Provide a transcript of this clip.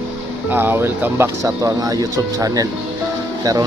Welcome back sa ato ang YouTube channel. Karon.